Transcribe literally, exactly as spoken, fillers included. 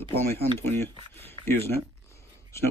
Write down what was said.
The palm of your hand when you're using it. There's no